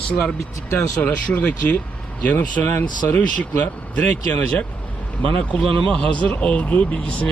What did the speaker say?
Basılar bittikten sonra şuradaki yanıp sönen sarı ışıklar direkt yanacak. Bana kullanıma hazır olduğu bilgisini.